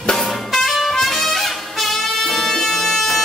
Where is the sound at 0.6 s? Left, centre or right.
Centre.